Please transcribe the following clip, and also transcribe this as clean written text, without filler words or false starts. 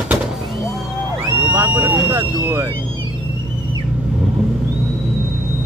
Aí o bagulho fica doido.